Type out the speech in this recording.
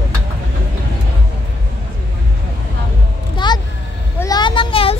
Dad, wala nang.